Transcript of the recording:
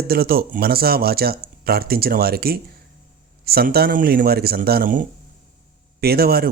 శ్రద్ధలతో మనసా వాచ ప్రార్థించిన వారికి సంతానం లేని వారికి సంతానము, పేదవారి.